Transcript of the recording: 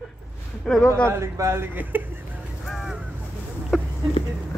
Nagkakap. Balik-balik eh.